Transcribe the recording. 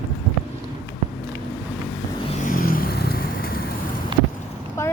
Para.